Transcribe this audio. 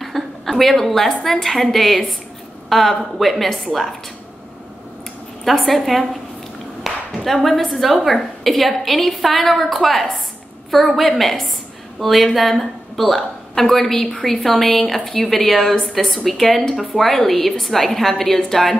We have less than 10 days of Whitmas left. That's it, fam. Then Whitmas is over. If you have any final requests for Whitmas, leave them below. I'm going to be pre-filming a few videos this weekend before I leave so that I can have videos done.